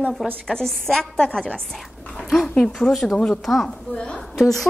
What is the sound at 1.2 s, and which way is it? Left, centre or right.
A woman's voice, centre.